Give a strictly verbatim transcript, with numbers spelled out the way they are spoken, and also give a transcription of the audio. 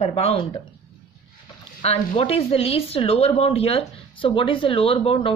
Bound. And what is the least lower bound here? So what is the lower bound?